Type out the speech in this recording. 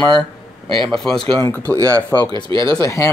Yeah, my phone's going completely out of focus. But yeah, there's a hammer.